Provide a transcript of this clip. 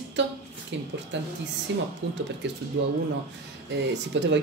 Che è importantissimo appunto perché sul 2-1 si poteva.